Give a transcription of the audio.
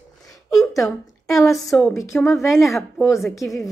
Então, ela soube que uma velha raposa que vivia